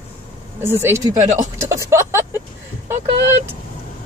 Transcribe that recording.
Es ist echt wie bei der Autobahn. Oh Gott.